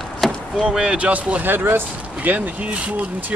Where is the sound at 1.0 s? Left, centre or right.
Right.